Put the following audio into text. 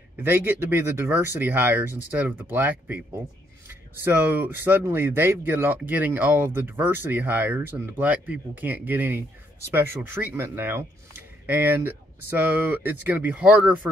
They get to be the diversity hires instead of the black people. So suddenly they've getting all of the diversity hires, and the black people can't get any special treatment now. And so it's going to be harder for